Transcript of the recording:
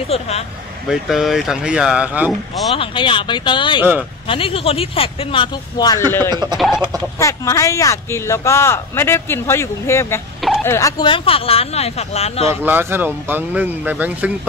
ที่สุดคะ ใบเตยสังขยาครับ อ๋อถังขยะใบเตย เออ อันนี้คือคนที่แท็กขึ้นมาทุกวันเลย แท็กมาให้อยากกินแล้วก็ไม่ได้กินเพราะอยู่กรุงเทพไง เอออากูแบงค์ฝากร้านหน่อยฝากร้านหน่อย ฝากร้านขนมปังนึ่งในแบงค์ซึ่ง